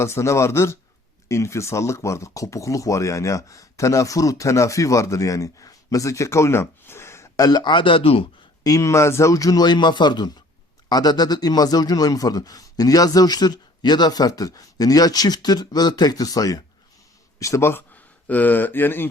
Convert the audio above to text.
Arasında ne vardır? İnfisallık vardır. Kopukluk var yani ya. Tenafuru tenafi vardır yani. Mesela ki kavlina. El adedu imma zevcun ve imma ferdun. Aded nedir? İmma zevcun ve imma ferdun. Yani ya zevçtir ya da ferttir. Yani ya çifttir ve da tektir sayı. İşte bak yani.